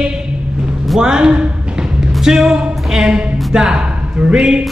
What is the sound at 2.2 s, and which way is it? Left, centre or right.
Music, centre.